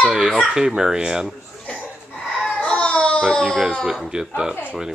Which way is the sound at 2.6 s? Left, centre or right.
Left.